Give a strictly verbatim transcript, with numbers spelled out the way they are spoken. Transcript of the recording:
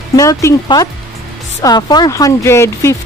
Melting Pot, uh, four hundred fifty.